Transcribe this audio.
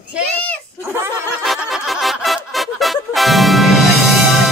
Cheese!